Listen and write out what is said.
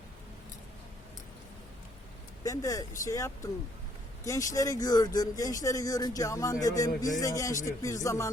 Ben de şey yaptım. Gençleri gördüm. Gençleri görünce aman dedim, biz de gençtik bir zaman.